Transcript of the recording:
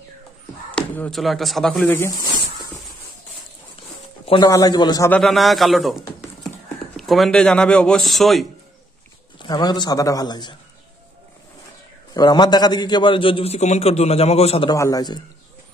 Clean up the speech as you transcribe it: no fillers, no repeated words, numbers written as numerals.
চলো একটা সাদা খুলে দেখি কোনটা ভালো লাগছে বলো, সাদাটা না কালোটো? কমেন্টে জানাবে অবশ্যই। আমাকে তো সাদাটা ভালো লাগছে। এবার আমার দেখা দেখি কি আবার জোর জবরদস্তি কমেন্ট করে দিও না যে আমাকেও সাদাটা ভালো লাগছে।